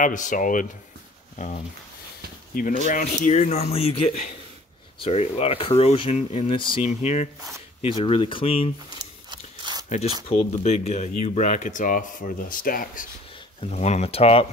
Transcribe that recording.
Cab is solid. Even around here, normally you get, sorry, a lot of corrosion in this seam here. These are really clean. I just pulled the big U brackets off for the stacks and the one on the top.